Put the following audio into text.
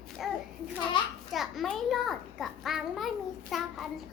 จะไม่รอดเกาะกลางไม่มีสะพาน